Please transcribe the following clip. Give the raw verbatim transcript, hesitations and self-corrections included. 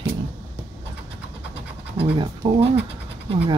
We got four. We got